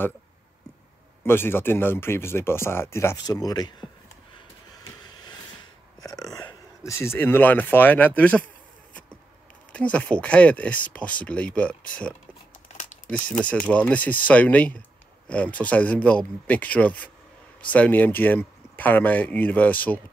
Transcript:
Most of these I didn't own previously, but I did have some already. This is In the Line of Fire. Now, there is a, I think there's a 4K of this, possibly, but this is in this as well. And this is Sony. So I say there's a little mixture of Sony, MGM, Paramount, Universal.